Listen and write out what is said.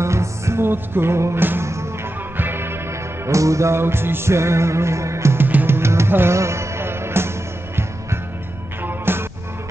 Smutku udał ci się.